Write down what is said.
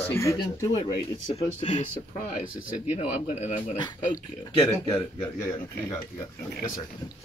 See, you didn't do it right. It's supposed to be a surprise. It said, you know, I'm gonna poke you. Get it, get it, get it. Yeah, you got it, you got it. Yes, sir.